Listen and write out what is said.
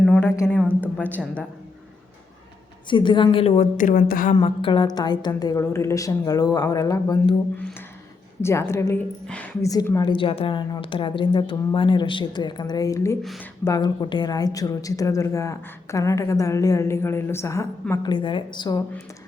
ನೋಡೋಕ್ಕೇ ಒಂದು ತುಂಬ ಚೆಂದ. ಸಿದ್ಧಗಂಗೆಯಲ್ಲಿ ಓದ್ತಿರುವಂತಹ ಮಕ್ಕಳ ತಾಯಿ ತಂದೆಗಳು, ರಿಲೇಷನ್ಗಳು ಅವರೆಲ್ಲ ಬಂದು ಜಾತ್ರೆಯಲ್ಲಿ ವಿಸಿಟ್ ಮಾಡಿ ಜಾತ್ರೆನ ನೋಡ್ತಾರೆ. ಅದರಿಂದ ತುಂಬಾ ರಶ್ ಇತ್ತು. ಯಾಕಂದರೆ ಇಲ್ಲಿ ಬಾಗಲಕೋಟೆ, ರಾಯಚೂರು, ಚಿತ್ರದುರ್ಗ, ಕರ್ನಾಟಕದ ಹಳ್ಳಿ ಹಳ್ಳಿಗಳಲ್ಲೂ ಸಹ ಮಕ್ಕಳಿದ್ದಾರೆ. ಸೊ.